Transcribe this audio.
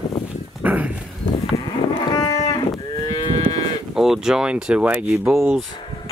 All joined to Wagyu bulls.